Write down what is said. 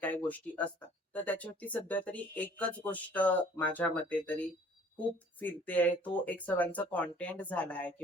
काय गोष्टी असतात. तर त्याच्यावरती सध्या तरी एकच गोष्ट माझ्या मते तरी खूप फिरते आहे, तो एक सर्वांचा कॉन्टेंट झाला आहे.